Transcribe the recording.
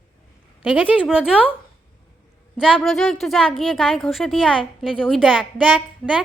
দেখেছিস ব্রজ? যা ব্রজ, একটু যা গিয়ে গায়ে ঘষে দিয়ে আয়। লেজে ওই দেখ দেখ দেখ।